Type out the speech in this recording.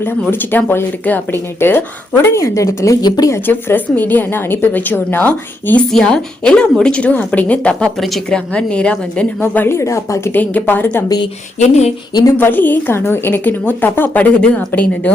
முடிச்சுட்டான் போல இருக்கு அப்படின்னுட்டு உடனே அந்த இடத்துல எப்படியாச்சும் ஃப்ரெஷ் மீடியான்னு அனுப்பி வச்சோம்னா ஈஸியா எல்லாம் முடிச்சிடும் அப்படின்னு தப்பா புரிஞ்சுக்கிறாங்க. நேரா வந்து நம்ம வள்ளியோட அப்பா கிட்ட, இங்க பாரு தம்பி, என்ன இன்னும் வள்ளியே காணும், எனக்கு என்னமோ தப்பா படுகுது அப்படின்னு.